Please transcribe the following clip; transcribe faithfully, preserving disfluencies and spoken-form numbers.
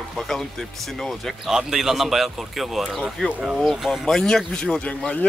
Bakalım tepkisi ne olacak? Abim de yılandan bayağı korkuyor bu arada. Korkuyor. Oo, ma- manyak bir şey olacak, manyak.